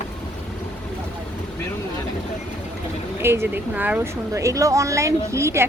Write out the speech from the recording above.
এই যে দেখুন, আরো সুন্দর। এগুলো অনলাইন হিট।